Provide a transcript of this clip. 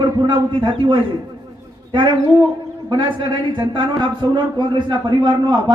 પણ પૂર્ણાહુતિ થતી હોય છે. ત્યારે હું બનાસકાંઠાની જનતાનો, આપ સૌનો, કોંગ્રેસના પરિવારનો આભાર.